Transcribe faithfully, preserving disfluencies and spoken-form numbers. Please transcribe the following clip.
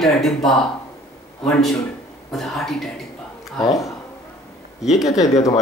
Dibba, one should with heart eater dibba. हाँ? ये क्या कह दिया तुम्हारे?